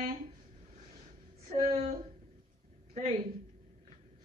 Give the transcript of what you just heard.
2, 3.